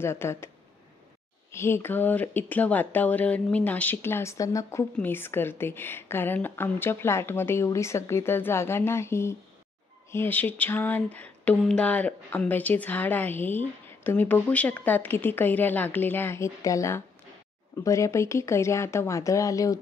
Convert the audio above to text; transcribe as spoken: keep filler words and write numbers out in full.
जातात. हे घर, इथलं वातावरण मी नाशिकला असताना खूप मिस करते, कारण आमच्या फ्लॅटमध्ये एवढी सगळी तर जागा नाही. हे असे छान टुमदार आंब्याचे झाड आहे. तुम्ही बघू शकतात किती कैऱ्या लागलेल्या आहेत त्याला. बऱ्यापैकी कैऱ्या आता वादळ आले होते.